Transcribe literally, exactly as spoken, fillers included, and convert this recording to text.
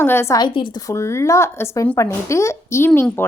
நாங்கள் சாய் தீர்த்து ஃபுல்லாக ஸ்பெண்ட் பண்ணிவிட்டு ஈவினிங் போல்.